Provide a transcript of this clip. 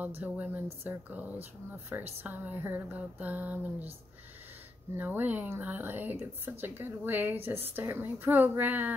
To women's circles from the first time I heard about them, and just knowing that like it's such a good way to start my program.